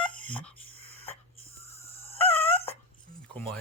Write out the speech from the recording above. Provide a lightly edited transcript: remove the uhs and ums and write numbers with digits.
Hm? Guck mal.